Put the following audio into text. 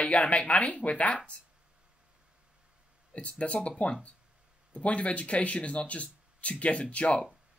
Are you going to make money with that? That's not the point. The point of education is not just to get a job.